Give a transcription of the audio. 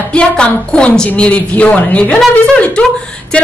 Pia Kamkunji niliviona vizuri tu tena.